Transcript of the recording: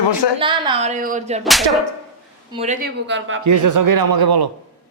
পড়ছে। না না, আরে ওর জ্বর মরে যাইবো কার বাপ। কি হয়েছে সগীর, আমাকে বলো।